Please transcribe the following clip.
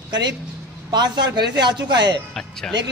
करीब 5 साल पहले से आ चुका है। अच्छा। लेकिन।